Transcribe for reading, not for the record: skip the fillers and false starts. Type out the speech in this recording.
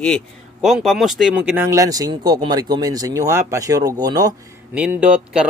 Kung pamusti imong kinahanglan, 5 ko ma-recommend sa inyo ha, pasyor og uno. Nindot.